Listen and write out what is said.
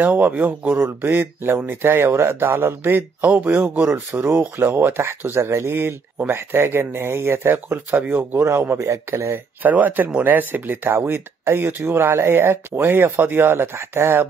هو بيهجر البيض لو نتاية ورقدة على البيض، أو بيهجر الفروخ لو هو تحته زغاليل ومحتاجة إن هي تاكل فبيهجرها وما بيأكلهاش. فالوقت المناسب لتعويد أي طيور على أي أكل وهي فاضية لا تحتها.